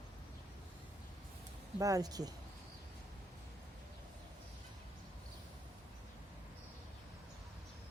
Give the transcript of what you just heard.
Belki.